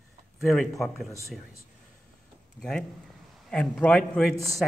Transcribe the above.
Very popular series. Okay? And bright red